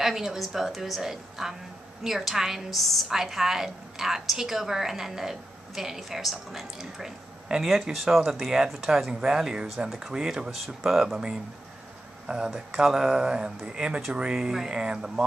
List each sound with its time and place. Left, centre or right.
0.0 s a woman's voice: centre
7.9 s a woman's voice: centre